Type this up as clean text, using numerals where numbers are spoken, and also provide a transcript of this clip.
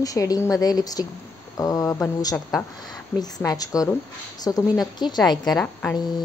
शेडिंगमध्ये lipstick बनवू शकता mix match करून. सो तुम्ही नक्की ट्राय करा आणि.